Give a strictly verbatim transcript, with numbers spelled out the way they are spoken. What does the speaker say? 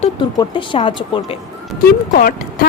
দূর করতে সাহায্য করবে। কিমকট।